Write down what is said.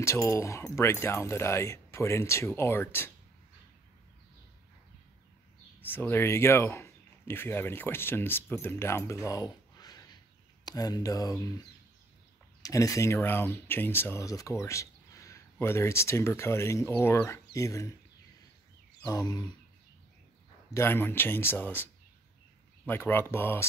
Mental breakdown that I put into art. So there you go. If you have any questions, put them down below. And anything around chainsaws, of course, whether it's timber cutting or even diamond chainsaws like Rockboss.